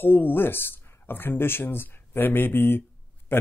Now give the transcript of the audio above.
Whole list of conditions that may be